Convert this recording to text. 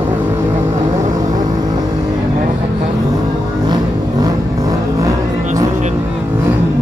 Station.